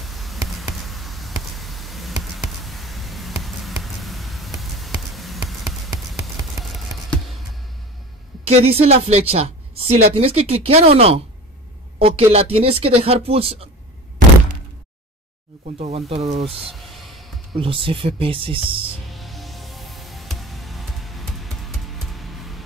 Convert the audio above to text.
¿Qué dice la flecha? Si la tienes que cliquear o no. O que la tienes que dejar pulsar. ¿Cuánto aguantan los FPS?